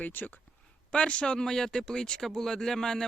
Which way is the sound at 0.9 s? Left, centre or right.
Left.